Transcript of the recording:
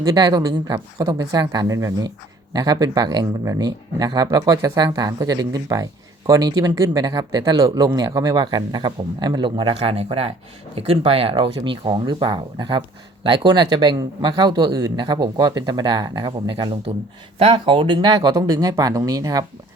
ขึ้นได้ต้องดึงขึ้นกลับก็ต้องเป็นสร้างฐานเป็นแบบนี้นะครับ เป็นปากแอ่งเป็นแบบนี้นะครับ แล้วก็จะสร้างฐานก็จะดึงขึ้นไป กรณีที่มันขึ้นไปนะครับ แต่ถ้าลงเนี่ยก็ไม่ว่ากันนะครับ ผมให้มันลงมาราคาไหนก็ได้ แต่ขึ้นไปอ่ะเราจะมีของหรือเปล่านะครับ หลายคนอาจจะแบ่งมาเข้าตัวอื่นนะครับ ผมก็เป็นธรรมดานะครับ ผมในการลงทุน ถ้าเขาดึงได้ก็ต้องดึงให้ผ่านตรงนี้นะครับ